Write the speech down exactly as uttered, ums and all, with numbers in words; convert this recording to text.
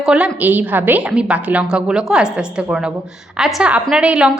করলাম, এইভাবেই আমি বাকি লঙ্কাগুলোকেও আস্তে আস্তে করে নেবো। আচ্ছা, আপনারা এই লঙ্কা